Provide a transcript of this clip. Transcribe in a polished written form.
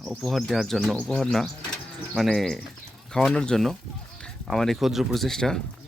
উপহার দেওয়ার জন্য, উপহার না মানে খাওয়ানোর জন্য আমার এই ক্ষুদ্র প্রচেষ্টা।